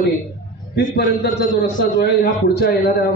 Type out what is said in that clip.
तिथपर्यंतचा जो रस्ता जो आहे ह्या पुढच्या येणाऱ्या.